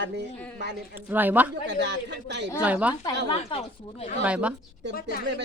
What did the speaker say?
อร่อยบ่ กระดาษข้างใต้ อร่อยบ่ ใส่ว่าง90ไว้ อร่อยบ่ เต็มเต็มเลย.